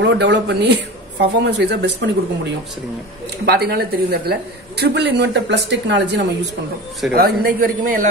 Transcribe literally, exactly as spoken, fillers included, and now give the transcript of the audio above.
Develop பண்ணி performance வைஸா best பண்ணி கொடுக்க முடியும். சரிங்க. பாத்தீங்கன்னாலே தெரியும், இந்த இடத்துல triple inverter plus technology நம்ம யூஸ் பண்றோம். சரி, அதாவது இன்னைக்கு வரைக்குமே எல்லா.